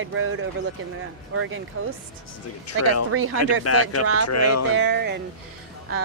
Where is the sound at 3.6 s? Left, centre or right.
Left.